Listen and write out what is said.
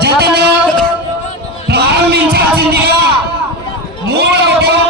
జతను ప్రారంభించాల్సిందిగా మూడవ.